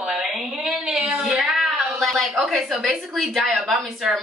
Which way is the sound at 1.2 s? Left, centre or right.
Centre.